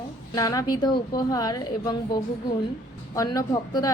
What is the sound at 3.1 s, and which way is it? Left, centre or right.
Speech, centre.